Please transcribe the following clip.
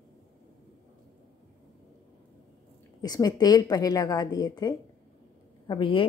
इसमें तेल पहले लगा दिए थे, अब ये।